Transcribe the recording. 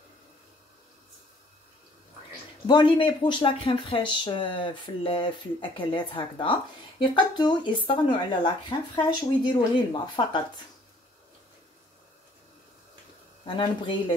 Bon، اللي ما يبغوش la crème fraîche في الأكلات هكذا يقدروا يستغنوا على la crème fraîche ويديروا غير الماء فقط. أنا نبغي.